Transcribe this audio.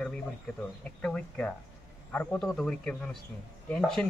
এই পরীক্ষা তো একটা পরীক্ষা, আর কত কত পরীক্ষা জানিস নি, টেনশন।